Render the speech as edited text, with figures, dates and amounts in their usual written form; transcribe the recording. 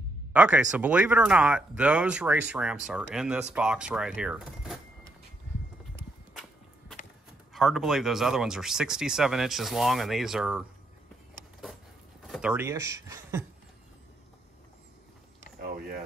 Okay, so believe it or not, those race ramps are in this box right here. Hard to believe those other ones are 67 inches long and these are 30-ish. Oh yeah.